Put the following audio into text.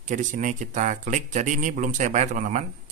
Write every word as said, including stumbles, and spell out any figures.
Oke, di sini kita klik. Jadi ini belum saya bayar teman-teman.